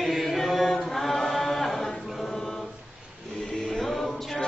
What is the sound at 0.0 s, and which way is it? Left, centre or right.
Chant, centre.